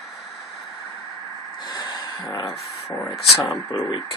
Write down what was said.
For example, we